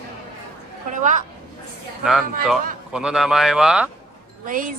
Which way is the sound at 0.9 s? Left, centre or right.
Right.